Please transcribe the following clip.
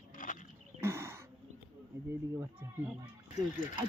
এই যে এইদিকে বাচ্চা।